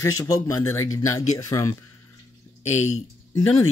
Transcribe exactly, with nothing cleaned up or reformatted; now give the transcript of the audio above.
Official Pokemon that I did not get from a... None of the